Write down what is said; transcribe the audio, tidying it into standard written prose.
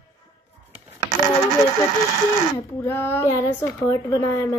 ये कुछ सेम है पूरा। प्यारा सा हर्ट बनाया।